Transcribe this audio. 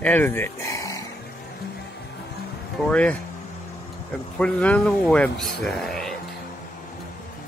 Edit it for you and put it on the website.